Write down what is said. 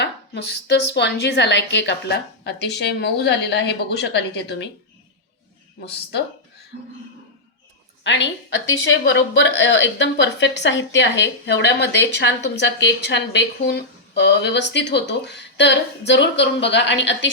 मस्त स्पॉन्जी झालाय केक आपला, अतिशय मऊ झालेला आहे, बघू शकाल इथे तुम्ही मस्त आणि अतिशय बरोबर एकदम परफेक्ट साहित्य आहे. एवढ्यामध्ये छान तुमचा केक छान बेक होऊन व्यवस्थित होतो. तर जरूर करून बघा आणि अतिशय.